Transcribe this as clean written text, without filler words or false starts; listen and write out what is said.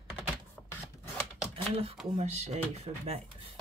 11,7 bij.